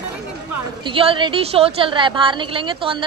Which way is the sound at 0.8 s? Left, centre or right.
Centre.